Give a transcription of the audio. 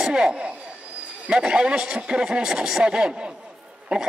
ما تحاولوش تفكروا في الوسخ بالصابون.